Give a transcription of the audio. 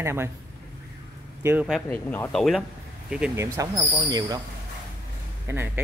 Anh em ơi, chứ phép thì cũng nhỏ tuổi lắm, cái kinh nghiệm sống không có nhiều đâu. Cái này cái.